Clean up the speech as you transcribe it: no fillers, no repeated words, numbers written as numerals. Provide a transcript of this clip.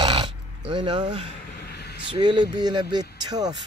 You know, it's really been a bit tough.